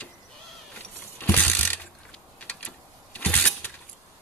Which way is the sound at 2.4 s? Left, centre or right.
Centre.